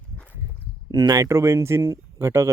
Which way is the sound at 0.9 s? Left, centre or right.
Right.